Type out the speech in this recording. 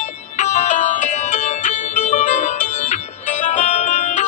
(no speech)